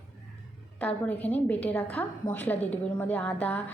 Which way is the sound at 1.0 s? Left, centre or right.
Centre.